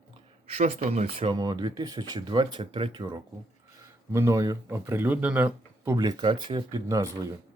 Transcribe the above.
6.07.2023 року мною оприлюднена публікація під назвою.